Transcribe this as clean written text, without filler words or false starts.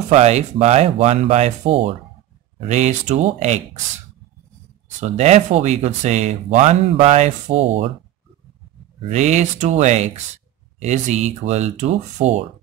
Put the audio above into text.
5 by 1 by 4 raised to x. So therefore we could say 1 by 4 raised to x is equal to 4.